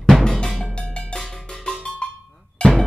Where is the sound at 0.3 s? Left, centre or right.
Centre.